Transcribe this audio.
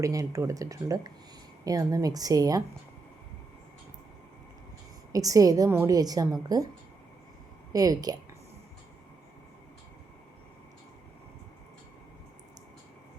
ഞാൻ ഇട്ട് കൊടുത്തിട്ടുണ്ട്. ഇതൊന്ന് മിക്സ് ചെയ്യാം. മിക്സ് ചെയ്ത് മൂടി വെച്ച് നമുക്ക് വേവിക്കാം.